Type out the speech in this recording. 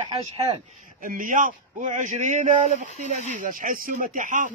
شحال؟ 120 الف أختي العزيزة. شحال السومه تاعها؟